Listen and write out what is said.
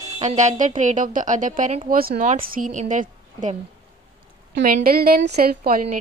and that the trait of the other parent was not seen in them. Mendel then self-pollinated.